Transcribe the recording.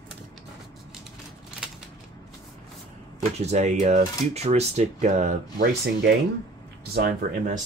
Which is a futuristic racing game designed for MS.